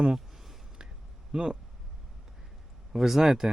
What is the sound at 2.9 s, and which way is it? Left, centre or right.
Speech, centre.